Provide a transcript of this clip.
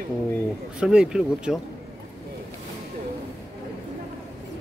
오, 설명이 필요가 없죠.